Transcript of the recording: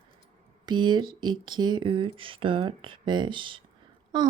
1, 2, 3, 4, 5,